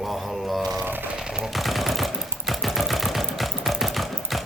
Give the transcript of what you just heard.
Allah Allah. Oho.